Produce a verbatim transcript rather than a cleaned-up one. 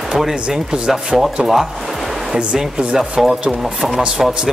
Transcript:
Por exemplos da foto lá, exemplos da foto, uma, umas fotos.